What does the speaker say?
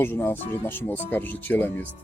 Że naszym oskarżycielem jest